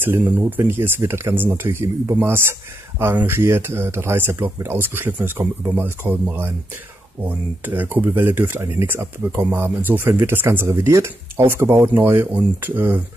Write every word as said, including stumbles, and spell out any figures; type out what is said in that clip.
Zylinder notwendig ist, wird das Ganze natürlich im Übermaß arrangiert. Äh, das heißt, der Block wird ausgeschliffen, es kommen Übermaßkolben rein und äh, Kurbelwelle dürfte eigentlich nichts abbekommen haben. Insofern wird das Ganze revidiert, aufgebaut neu und äh,